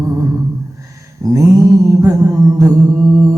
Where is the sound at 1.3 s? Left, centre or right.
Right.